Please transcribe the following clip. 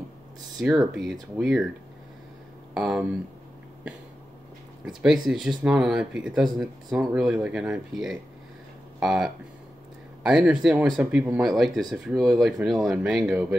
syrupy. It's weird. It's basically, it's just not an IPA. It's not really like an IPA. I understand why some people might like this if you really like vanilla and mango, but